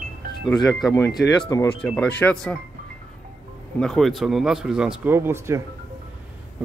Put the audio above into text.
Друзья, кому интересно, можете обращаться. Находится он у нас в Рязанской области.